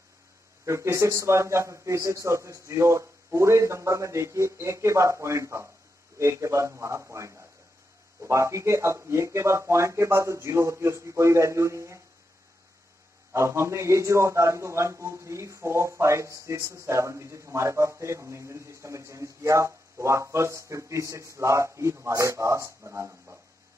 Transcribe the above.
56 1 या 56 और 6 0, पूरे नंबर में देखिए एक के बाद पॉइंट था तो एक के बाद हमारा पॉइंट आ गया। तो बाकी के अब एक के बाद पॉइंट के बाद जो जीरो होती है उसकी कोई वैल्यू नहीं है। अब हमने ये जीरो हटा दी तो 1 2 3 4 5 6 7 डिजिट हमारे पास थे, हमने इंडियन सिस्टम में चेंज किया तो वापस 56 लाख ही हमारे पास बना नंबर।